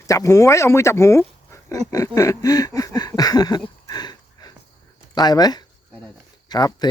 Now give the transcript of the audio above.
จับหูไว้ เอามือจับหู ได้ไหม ได้ได้ได้ ครับเท